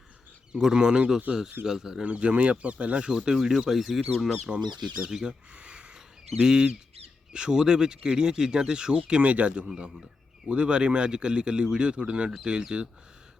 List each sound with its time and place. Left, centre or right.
0.7 s speech: centre
2.0 s speech: right
3.1 s speech: centre
4.4 s speech: right
5.5 s a sound: right
6.4 s speech: centre
9.0 s speech: right
9.6 s speech: centre
10.5 s speech: right